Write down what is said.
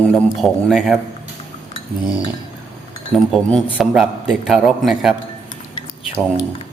นมผงนะครับ นี่ นมผงสำหรับเด็กทารกนะครับ ชง